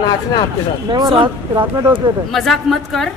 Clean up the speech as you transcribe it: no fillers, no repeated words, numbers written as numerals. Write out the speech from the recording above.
नाचना है आपके साथ। नहीं, वो रात में डोज लेते हैं। मजाक मत कर।